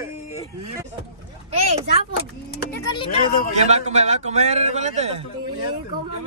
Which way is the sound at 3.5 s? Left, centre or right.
Centre.